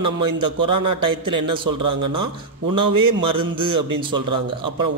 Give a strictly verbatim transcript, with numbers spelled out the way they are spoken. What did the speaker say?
நம்ம இந்த கொரோனா டயத்தில் என்ன சொல்கிறாங்கன்னா, உணவே மருந்து அப்படின்னு சொல்கிறாங்க. அப்புறம்.